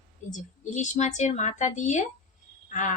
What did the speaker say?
এই যে ইলিশ মাছের মাথা দিয়ে। আর।